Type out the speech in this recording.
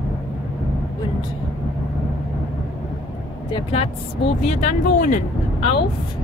Und der Platz, wo wir dann wohnen, auf